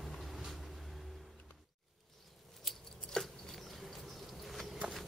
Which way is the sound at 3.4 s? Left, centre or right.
Centre.